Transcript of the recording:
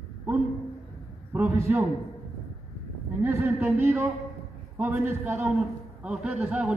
Una profesión. En ese entendido, jóvenes, cada uno, a ustedes les hago.